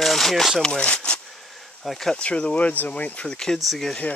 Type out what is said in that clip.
Around here somewhere. I cut through the woods. I'm waiting for the kids to get here.